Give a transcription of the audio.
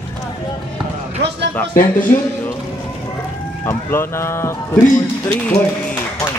Back 10 to shoot. Pamplona. 3 3 points.